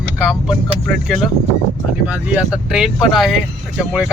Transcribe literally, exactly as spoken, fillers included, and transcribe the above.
मी काम पण कंप्लीट केलं आणि माझी आता ट्रेन पण आहे, त्याच्यामुळे.